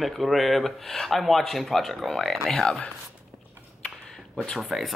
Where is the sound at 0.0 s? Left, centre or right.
Centre.